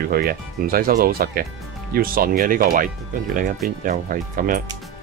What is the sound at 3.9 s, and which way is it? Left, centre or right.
Speech, right.